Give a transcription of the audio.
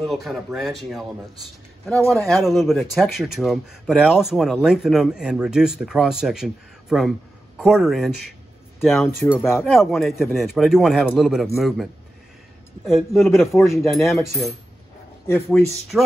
Little kind of branching elements. And I want to add a little bit of texture to them, but I also want to lengthen them and reduce the cross section from 1/4 inch down to about 1/8 of an inch. But I do want to have a little bit of movement. A little bit of forging dynamics here. If we strike